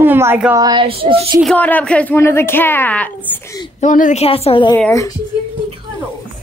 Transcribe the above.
Oh my gosh. She got up because one of the cats. One of the cats are there. She's giving me cuddles.